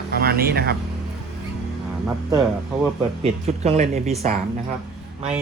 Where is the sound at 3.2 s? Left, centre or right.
Centre.